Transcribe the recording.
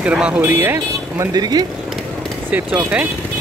परिक्रमा हो रही है मंदिर की, सेब चौक है।